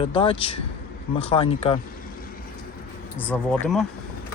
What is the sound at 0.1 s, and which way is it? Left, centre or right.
Speech, centre.